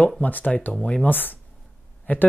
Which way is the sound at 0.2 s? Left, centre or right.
Left.